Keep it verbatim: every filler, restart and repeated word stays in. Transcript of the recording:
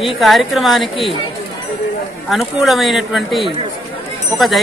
ఈ కార్యక్రమానికి అనుకూలమైనటువంటి ఒక.